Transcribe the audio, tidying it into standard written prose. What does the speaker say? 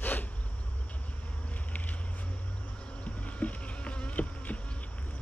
(no speech)